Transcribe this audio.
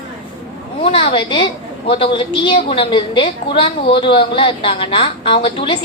மூணாவது, ஒருத்தவங்களுக்கு தீய குணம் இருந்து குரான் ஓதுவங்களா இருந்தாங்கன்னா அவங்க துளசி.